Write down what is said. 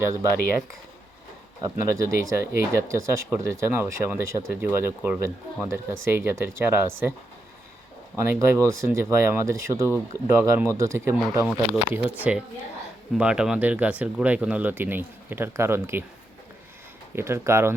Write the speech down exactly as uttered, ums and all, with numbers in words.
বাড়ি এক। আপনারা যদি এই জাতটা চাষ করতে চান, অবশ্যই আমাদের সাথে যোগাযোগ করবেন। আমাদের কাছে এই জাতের চারা আছে। অনেক ভাই বলছেন যে ভাই, আমাদের শুধু ডগার মধ্য থেকে মোটা মোটা লতি হচ্ছে, বাট আমাদের গাছের গোড়ায় কোনো লতি নেই, এটার কারণ কি? এটার কারণ।